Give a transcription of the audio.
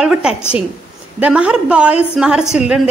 Touching. The Mahar boys, Mahar children,